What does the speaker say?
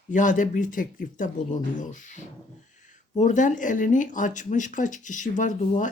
Ya da bir teklifte bulunuyor. Buradan elini açmış kaç kişi var dua.